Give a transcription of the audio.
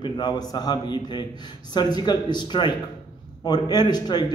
रावत साहब ही थे। Surgical strike और एयर स्ट्राइक।